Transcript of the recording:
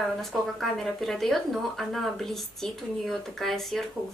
Насколько камера передает, но она блестит, у нее такая сверху.